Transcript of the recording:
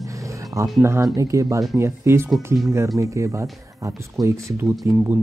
आप नहाने के बाद अपनी फेस को क्लीन करने के बाद आप इसको 1 से 2-3 बूंद।